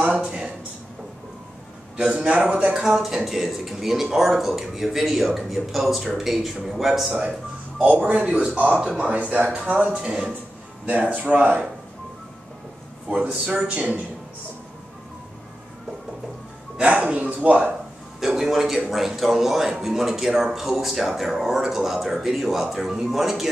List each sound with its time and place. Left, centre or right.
0.2 s speech: centre
2.0 s a man's voice: right
2.8 s a man's voice: centre
7.8 s a man's voice: right
8.3 s speech: right
9.9 s a man's voice: centre
11.1 s speech: right
13.1 s speech: right
16.8 s speech: right
18.2 s a man's voice: centre